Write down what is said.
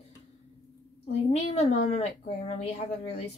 Like, me and my mom and my grandma, we have a really